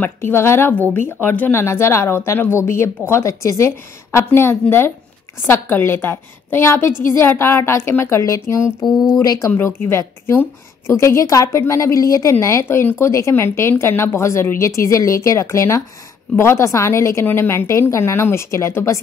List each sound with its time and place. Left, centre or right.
0.0 s a woman's voice: left
1.5 s a woman's voice: left
9.2 s speech: left
9.5 s a woman's voice: left